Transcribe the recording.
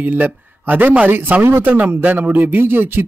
இல்லை. அதே மாதிரி சமீபத்தில் நம்மளுடைய விஜய்.